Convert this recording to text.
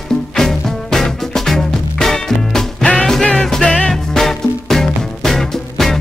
And this dance.